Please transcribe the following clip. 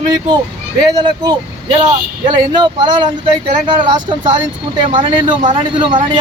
మీకు పేదలకు ఇలా ఎన్నో ఫలాలు అందుతాయి. తెలంగాణ రాష్ట్రం సాధించుకుంటే మన నీళ్లు, మన నిధులు, మన.